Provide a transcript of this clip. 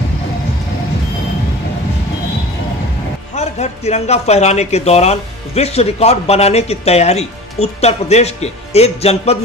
हर घर तिरंगा फहराने के दौरान विश्व रिकॉर्ड बनाने की तैयारी उत्तर प्रदेश के एक जनपद।